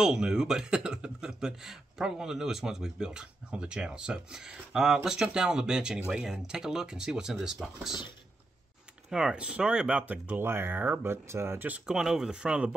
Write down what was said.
New, but probably one of the newest ones we've built on the channel. So let's jump down on the bench anyway and take a look and see what's in this box. All right, sorry about the glare, but just going over the front of the